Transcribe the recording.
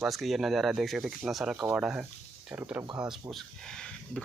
पास के ये नज़ारा देख सकते हैं, कितना सारा कबाड़ा है, चारों तरफ घास फूस।